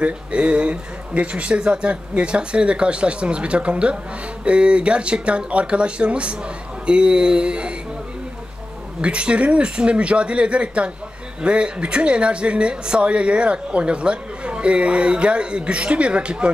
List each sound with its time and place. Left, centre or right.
0.0 s speech: right
9.0 s speech: right